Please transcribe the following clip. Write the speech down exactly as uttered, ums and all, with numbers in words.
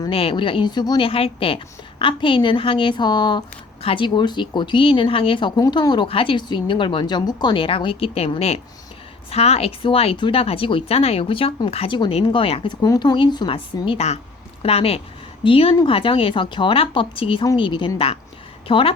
우리가 인수분해 할 때 앞에 있는 항에서 가지고 올 수 있고 뒤에 있는 항에서 공통으로 가질 수 있는 걸 먼저 묶어내라고 했기 때문에 사 엑스와이 둘 다 가지고 있잖아요. 그죠? 그럼 가지고 낸 거야. 그래서 공통인수 맞습니다. 그 다음에 니은 과정에서 결합 법칙이 성립이 된다. 결합.